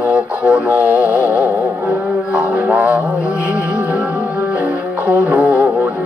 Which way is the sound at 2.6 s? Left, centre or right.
Right.